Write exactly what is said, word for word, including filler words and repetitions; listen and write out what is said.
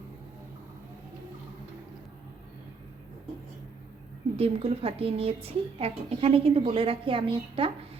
ডিমগুলো ফাটিয়ে নিয়েছি। এখানে কিন্তু বলে রাখি, আমি একটা